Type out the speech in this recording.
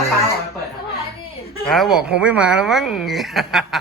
ป้าบอกไปเปิดทำไม ป้าบอกคงไม่มาแล้วมั้ง